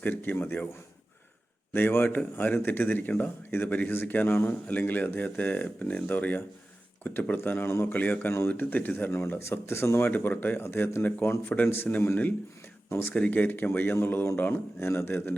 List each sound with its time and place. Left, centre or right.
0.0 s speech: left
1.7 s a man's voice: left
10.1 s a man's voice: left